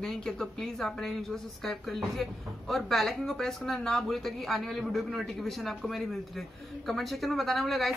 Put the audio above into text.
नहीं किया तो प्लीज़ आप मेरे न्यूज़ को सब्सक्राइब कर लीजिए और बेल आइकन को प्रेस करना ना भूलें ताकि आने वाली वीडियो की नोटिफिकेशन आपको मेरी मिलती रहे। कमेंट सेक्शन में बताना बोले गाइस।